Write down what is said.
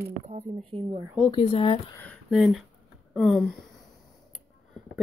The coffee machine where Hulk is at. Then,